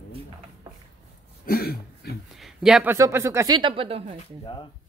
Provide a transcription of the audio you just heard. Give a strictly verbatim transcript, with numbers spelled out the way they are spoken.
Ya pasó por su casita, pues, don José. Ya.